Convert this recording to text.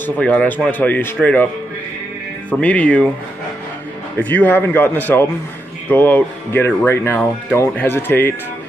Stuff like that. I just want to tell you straight up, from me to you, if you haven't gotten this album, go out and get it right now. Don't hesitate.